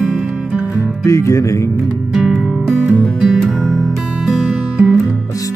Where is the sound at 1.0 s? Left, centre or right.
Left.